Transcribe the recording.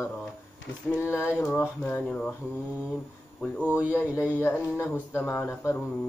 بسم الله الرحمن الرحيم. قل أوحي إلي أنه استمع نفر.